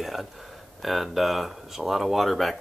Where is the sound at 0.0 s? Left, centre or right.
Centre.